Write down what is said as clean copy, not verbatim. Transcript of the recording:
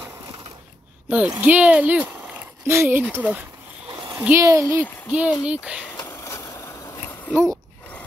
Давай, гелик. Я не туда. Гелик, гелик. Ну.